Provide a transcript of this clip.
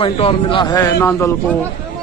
Point और मिला है नांदल को।